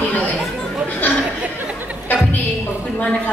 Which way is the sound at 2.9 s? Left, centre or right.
Left.